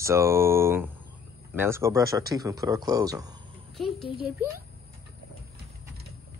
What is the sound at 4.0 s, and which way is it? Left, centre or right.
Speech, centre.